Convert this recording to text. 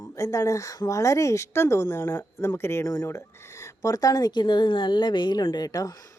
എന്താണ് വളരെ ഇഷ്ടം തോന്നുകയാണ് നമുക്ക് രേണുവിനോട്. പുറത്താണ് നിൽക്കുന്നത്, നല്ല വെയിലുണ്ട് കേട്ടോ.